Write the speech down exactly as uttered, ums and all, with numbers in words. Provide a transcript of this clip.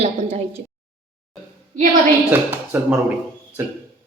पण जायचे. ये बाबा इथं. चल चल मारवडी चल.